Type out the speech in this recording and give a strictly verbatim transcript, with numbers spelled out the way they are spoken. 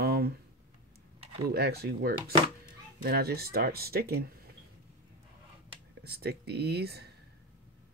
Um, glue actually works. Then I just start sticking. Stick these.